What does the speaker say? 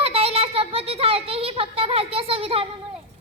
ताई राष्ट्रपती झाले, तेही फक्त भारतीय संविधानामुळे.